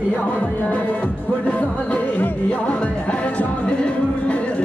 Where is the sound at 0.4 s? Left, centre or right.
Left.